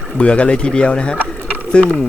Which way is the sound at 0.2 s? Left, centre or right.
Left.